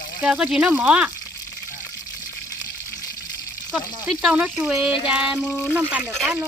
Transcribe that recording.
Chờ có gì nó mỏ. Có cái tàu nó chui ra mu nó bàn được cá.